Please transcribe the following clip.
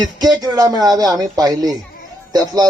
इतके क्रीडा मेळावे आम्ही पाहिले, त्यातला.